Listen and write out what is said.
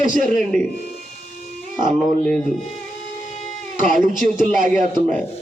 చేశారండి. అన్నం లేదు, కాళ్ళు చేతులు లాగేస్తున్నాయి.